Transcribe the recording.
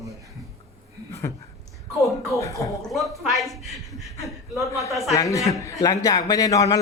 โคนโขกโขกรถไฟ รถมอเตอร์ไซค์ หลังจากไม่ได้นอนมา